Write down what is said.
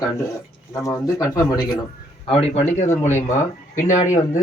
நம்ம வந்து கன்ஃபார்ம் பண்ணிக்கணும். அப்படி பண்ணிக்கிறது மூலயமா பின்னாடி வந்து.